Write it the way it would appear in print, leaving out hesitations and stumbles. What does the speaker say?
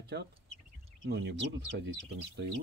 Хотят, но не будут ходить, потому что и